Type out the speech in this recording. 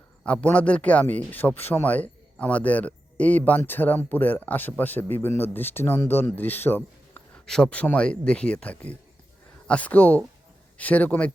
আপনাদেরকে আমি সবসময় আমাদের এই বাঞ্ছারামপুরের আশেপাশে বিভিন্ন দৃষ্টিনন্দন দৃশ্য সবসময় দেখিয়ে থাকি। আজকেও সেরকম।